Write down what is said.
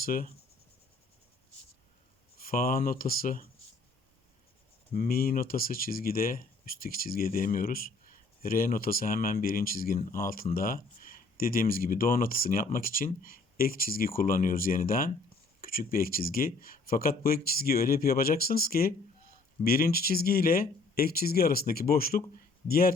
Fa notası, mi notası çizgide, üstteki çizgiye değmiyoruz. Re notası hemen birinci çizginin altında. Dediğimiz gibi do notasını yapmak için ek çizgi kullanıyoruz yeniden. Küçük bir ek çizgi. Fakat bu ek çizgiyi öyle yapacaksınız ki birinci çizgi ile ek çizgi arasındaki boşluk diğer